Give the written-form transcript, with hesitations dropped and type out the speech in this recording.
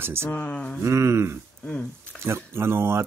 先生。うん。いや、